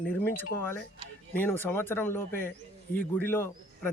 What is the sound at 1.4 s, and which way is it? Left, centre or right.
Speech, centre.